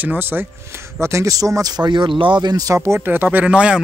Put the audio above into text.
होस् है। र thank you so much for your love and support। र तपाईँहरू नयाँ।